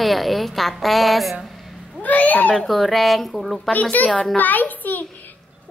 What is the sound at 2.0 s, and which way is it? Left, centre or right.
Speech, left.